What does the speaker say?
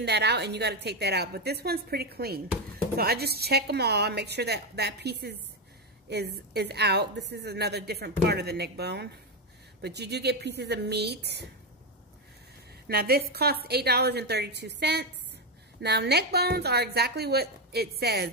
That out, and you got to take that out. But this one's pretty clean. So I just check them all, make sure that that piece is out. This is another different part of the Neckbone. But you do get pieces of meat. Now this costs $8.32. Now neck bones are exactly what it says.